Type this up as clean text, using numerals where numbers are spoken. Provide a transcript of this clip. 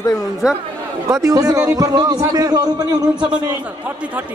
हुनुहुन्छ। कति उमेर? त्यसै गरी प्रतियोगी साथीहरू पनि हुनुहुन्छ भने। 30।